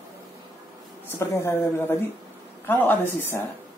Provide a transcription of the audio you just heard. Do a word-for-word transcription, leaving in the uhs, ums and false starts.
Seperti yang saya bilang tadi, kalau ada sisa,